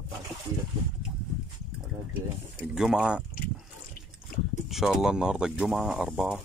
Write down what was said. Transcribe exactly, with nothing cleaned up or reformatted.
الجمعة إن شاء الله، النهاردة الجمعة أربعة.